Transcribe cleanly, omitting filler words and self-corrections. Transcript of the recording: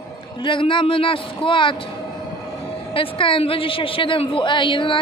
Żegnamy nasz skład SKM 27WE.